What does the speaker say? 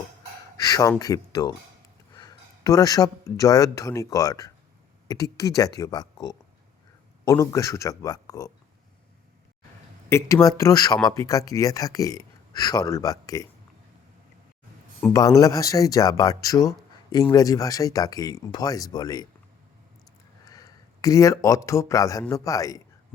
সংক্ষিপ্ত। তোরা সব জয়ধ্বনি কর, এটি কি জাতীয় বাক্য? অনুজ্ঞাসূচক বাক্য। একটিমাত্র সমাপিকা ক্রিয়া থাকে সরল বাক্যে। বাংলা ভাষায় যা বাচ্য, ইংরাজি ভাষায় তাকেই ভয়েস বলে। ক্রিয়ার অর্থ প্রাধান্য পায়।